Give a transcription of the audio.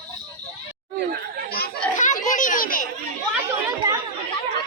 ঘুড়ি নিবে।